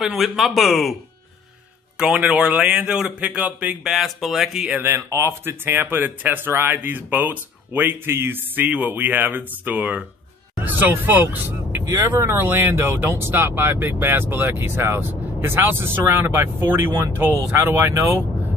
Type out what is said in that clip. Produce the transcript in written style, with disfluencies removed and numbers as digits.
With my boo. Going to Orlando to pick up Big Bass Bilecki and then off to Tampa to test ride these boats. Wait till you see what we have in store. So folks, if you're ever in Orlando, don't stop by Big Bass Bilecki's house. His house is surrounded by 41 tolls. How do I know?